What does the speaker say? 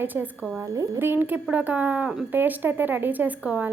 చేసుకోవాలి. దీనికి ఇప్పుడు ఒక పేస్ట్ అయితే రెడీ చేసుకోవాలి.